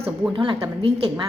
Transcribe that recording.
สมบูรณ์เท่าไหร่แต่มันวิ่งเก่งมาก